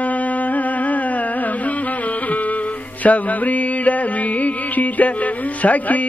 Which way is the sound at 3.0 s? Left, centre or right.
Left.